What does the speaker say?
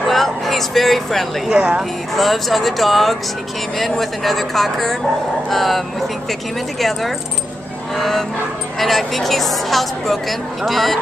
Well, he's very friendly. Yeah. He loves other dogs. He came in with another cocker. We think they came in together. And I think he's housebroken. He did.